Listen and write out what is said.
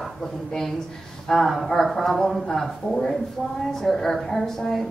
Looking things are a problem. Phorid flies are a parasite.